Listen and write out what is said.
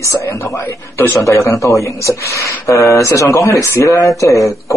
醒，同埋對上帝有更多嘅認識。事實上講起歷史咧，即係。